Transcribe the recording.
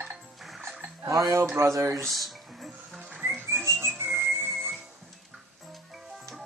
Mario Brothers.